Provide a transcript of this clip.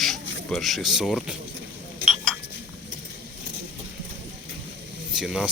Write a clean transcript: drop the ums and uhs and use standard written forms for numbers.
Перший сорт. Ціна.